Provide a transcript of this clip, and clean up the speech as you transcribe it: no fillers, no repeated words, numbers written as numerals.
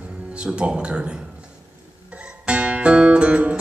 Sir Paul McCartney.